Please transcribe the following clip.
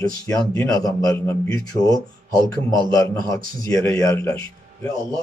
Hristiyan din adamlarının birçoğu halkın mallarını haksız yere yerler. Ve Allah.